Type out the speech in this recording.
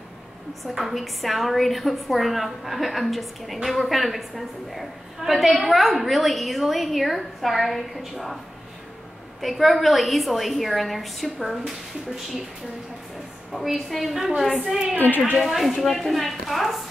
It's like a week's salary to afford an avocado. I'm just kidding. They were kind of expensive there. But they grow really easily here. Sorry, I cut you off. They grow really easily here, and they're super, super cheap here in Texas. What were you saying before I'm just saying, I like to get them at Costco.